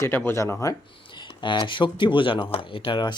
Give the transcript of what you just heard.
যেটা বোঝানো হয়, শক্তি বোঝানো হয়। এটার।